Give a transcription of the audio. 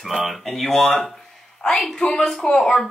Timon. And you want? I think Pumbaa's cool or